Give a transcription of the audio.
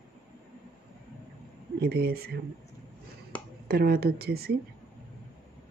ఇది వేసాము. తర్వాత వచ్చేసి.